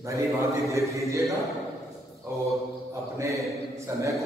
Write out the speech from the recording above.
भली भांति देख लीजिएगा और अपने समय को।